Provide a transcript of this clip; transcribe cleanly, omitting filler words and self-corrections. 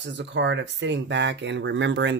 This is a card of sitting back and remembering.